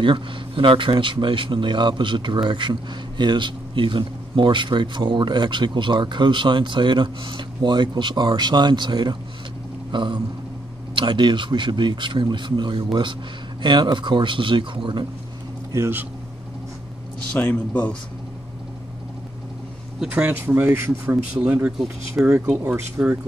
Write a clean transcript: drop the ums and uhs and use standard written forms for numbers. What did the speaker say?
And our transformation in the opposite direction is even more straightforward. X equals r cosine theta, y equals r sine theta. Ideas we should be extremely familiar with. And of course the z-coordinate is the same in both. The transformation from cylindrical to spherical or spherical